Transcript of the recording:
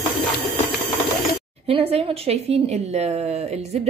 هنا زي ما أنتم شايفين الزبدة.